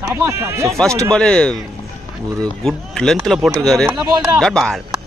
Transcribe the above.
So first பாலே ஒரு good லென்த்தில் போட்டிருக்காரு. Dot ball.